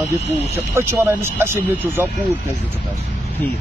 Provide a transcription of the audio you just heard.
دِ کوٗر چھےٚ۔ أسۍ چھِ وَنان أمِس، اَسے نیٚچوٗ زاو، کوٗر کیٛازِ دِژٕکھ اَسہِ؟ ٹھیٖک۔